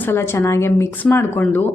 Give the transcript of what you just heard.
ಸಲ ಚೆನ್ನಾಗಿ ಮಿಕ್ಸ್ ಮಾಡಿಕೊಂಡು.